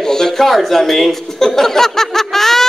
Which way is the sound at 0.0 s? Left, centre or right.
Centre.